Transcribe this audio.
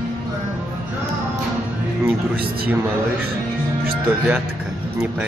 Не грусти, малыш, что Вятка не.